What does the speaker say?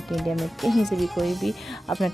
India में कहीं से भी कोई भी अपना।